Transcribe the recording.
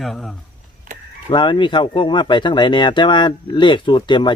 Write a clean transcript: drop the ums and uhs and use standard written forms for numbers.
ว่ามันมีเข้าโค้งมาไปทางไหนแน่แต่ว่าเลขสูตรเต็มว่า